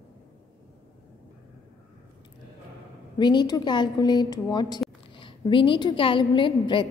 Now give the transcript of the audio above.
We need to calculate what? We need to calculate breadth.